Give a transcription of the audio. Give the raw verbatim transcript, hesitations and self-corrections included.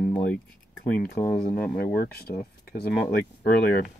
Like clean clothes and not my work stuff. 'Cause I'm like earlier,